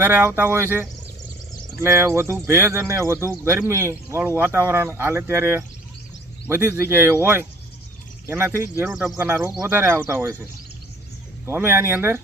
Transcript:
વધારે આવતા હોય છે. એટલે વધુ ભેજ અને વધુ ગરમીવાળું વાતાવરણ હાલ અત્યારે બધી જ જગ્યાએ હોય, એનાથી ગેરુ ટપકાના રોગ વધારે આવતા હોય છે. તો અમે આની અંદર